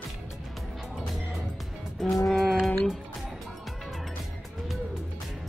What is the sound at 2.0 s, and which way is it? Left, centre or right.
Music, centre.